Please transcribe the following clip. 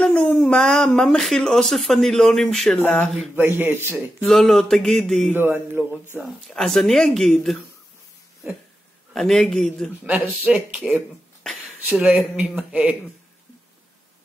לנו מה מכיל אוסף הנילונים שלך. אני מתביישת. לא, לא, תגידי. לא, אני לא רוצה. אז אני אגיד. אני אגיד. מהשקם של הימים ההם.